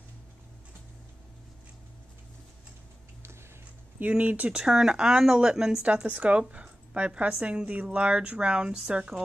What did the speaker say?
You need to turn on the Littmann stethoscope by pressing the large round circle.